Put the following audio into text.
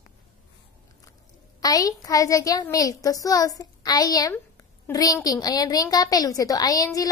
આઈ ખાલી જગ્યા મિલ્ક, તો શું આવશે? I am drinking. અહીંયા ડ્રિંક આપેલું છે તો આઈએનજી.